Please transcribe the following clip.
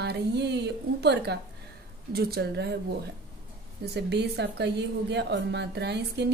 आ रही है, ये ऊपर का जो चल रहा है वो है। जैसे बेस आपका ये हो गया और मात्राएं इसके।